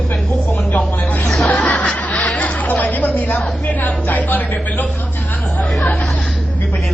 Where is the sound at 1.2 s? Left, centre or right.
Centre.